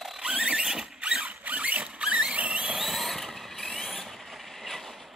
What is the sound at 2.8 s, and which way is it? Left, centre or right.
Vehicle, centre.